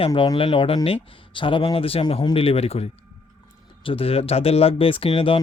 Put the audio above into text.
আমরা অনলাইনে অর্ডার নিই, সারা বাংলাদেশে আমরা হোম ডেলিভারি করি। যদি যাদের লাগবে স্ক্রিনে দেওয়া।